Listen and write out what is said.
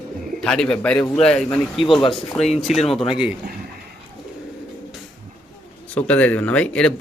35। বাইরে পুরো মানে কি বলবো, পুরো ইঞ্চিলের মতো নাকি? চোখটা দিয়ে দেবেন না ভাই, এটা।